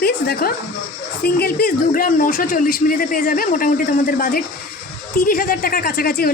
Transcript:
Piece দেখো, single piece 2 গ্রাম 940 মিলিতে পেয়ে যাবে। মোটামুটি তোমাদের বাজেট 30,000 টাকার কাছাকাছি।